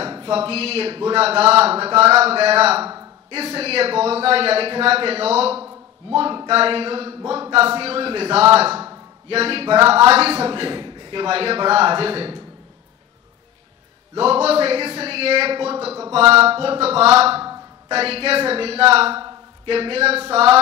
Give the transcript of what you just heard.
फ़कीर, गुनाहगार, नकारा वगैरह इसलिए बोलना या लिखना कि लोग मुनकसिरुल मिजाज यानी बड़ा आजिज़ समझे कि भाई ये बड़ा आजिज़ है। लोगों से इसलिए पुरतपाक तरीके से मिलना कि मिलनसार।